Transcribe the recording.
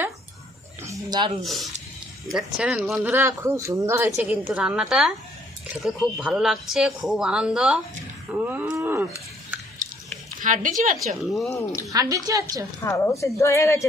দারুণ। দেখছেন বন্ধুরা, খুব সুন্দর হয়েছে কিন্তু রান্নাটা, খেতে খুব ভালো লাগছে, খুব আনন্দ। হাড্ডি চিবাচ্ছ? হাড্ডি চিবাচ্ছ? আরও সিদ্ধ হয়ে গেছে।